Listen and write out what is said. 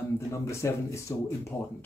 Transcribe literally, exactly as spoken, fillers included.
The number seven is so important.